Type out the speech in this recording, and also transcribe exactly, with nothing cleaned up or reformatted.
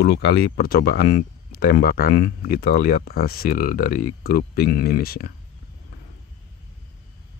Sepuluh kali percobaan tembakan, kita lihat hasil dari grouping mimisnya.